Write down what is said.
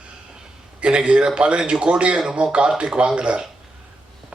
இன்னைக்கு 15 கோடி என்னமோ கார்த்திக் வாங்குறார்.